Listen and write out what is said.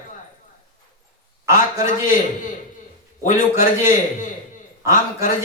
આ કરજે, ઓલું કરજે, આમ કરજે.